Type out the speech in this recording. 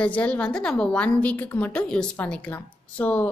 Gel வந்து நம்ம 1 வீக்குக்கு மட்டும் யூஸ் பண்ணிக்கலாம். ஸோ.